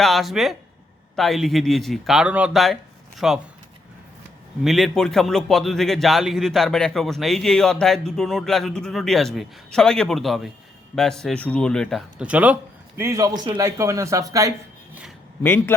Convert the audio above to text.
আসবে তাই লিখে দিয়েছি। কারণ অধ্যায় সব মিলের পরীক্ষামূলক পদ্ধতি থেকে যা লিখে দিই তার বাইরে একটা প্রশ্ন। এই যে এই অধ্যায়ে দুটো নোট আসবে, দুটো নোটই আসবে, সবাইকে পড়তে হবে। ব্যাস, শুরু হলো এটা। তো চলো, প্লিজ অবশ্যই like, comment and subscribe. Main class.